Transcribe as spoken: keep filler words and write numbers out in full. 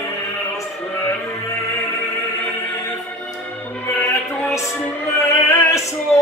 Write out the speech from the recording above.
Feliz de tus besos.